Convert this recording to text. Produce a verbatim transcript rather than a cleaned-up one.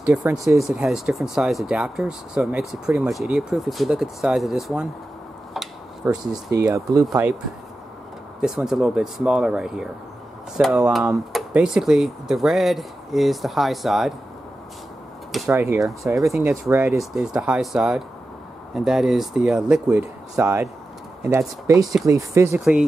Difference is it has different size adapters, so it makes it pretty much idiot-proof. If you look at the size of this one versus the uh, BluePipe, this one's a little bit smaller right here. So um, basically the red is the high side, this right here. So everything that's red is, is the high side, and that is the uh, liquid side. And that's basically physically